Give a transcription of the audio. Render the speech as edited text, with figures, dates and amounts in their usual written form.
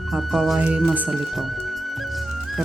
हा पाव आहे मसाले पाव.